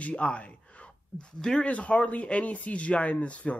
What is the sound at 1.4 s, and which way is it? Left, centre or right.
Speech, centre.